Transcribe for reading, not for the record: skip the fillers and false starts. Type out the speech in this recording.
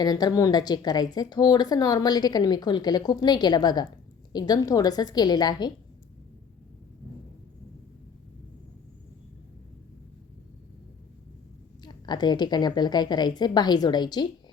त्यानंतर मोंडा चेक करायचं आहे. थोडंसं नॉर्मल ठिकाणी मी खोल केलं, खूप नाही केलं बघा, एकदम थोडंसंच केलेलं आहे. आता या ठिकाणी आपल्याला काय करायचं आहे, बाही जोडायची.